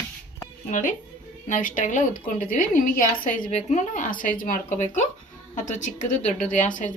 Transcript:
ನೋಡಿ, ನಾವು ಇಷ್ಟಾಗಲ ಉದ್ಕೊಂಡಿದ್ದೀವಿ. ನಿಮಗೆ ಯಾವ ಸೈಜ್ ಬೇಕು ನೋಡಿ, ಆ ಸೈಜ್ ಮಾಡ್ಕೋಬೇಕು. ಅಥವಾ ಚಿಕ್ಕದು ದೊಡ್ಡದು ಯಾವ ಸೈಜ್.